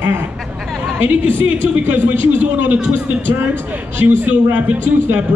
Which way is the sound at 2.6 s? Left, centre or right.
Right.